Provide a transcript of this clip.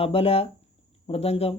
Tabla, mridangam.